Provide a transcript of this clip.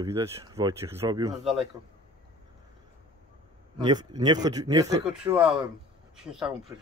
Widać, Wojciech zrobił. No daleko. Nie wchodzi, nie Ja tylko trzymałem. Się sam.